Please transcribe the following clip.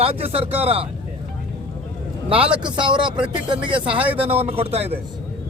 ರಾಜ್ಯ ಸರ್ಕಾರ 4,000 ಪ್ರತಿ ಟನ್ನಿಗೆ ಸಹಾಯಧನವನ್ನು ಕೊಡ್ತಾ ಇದೆ.